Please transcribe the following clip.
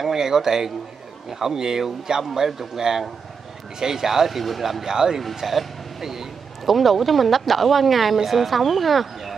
Nghe có tiền không nhiều, 170 ngàn. Xoay sở thì mình làm dở thì mình xài ít cái gì. Cũng đủ cho mình đắp đổi qua ngày mình sinh sống ha. Dạ.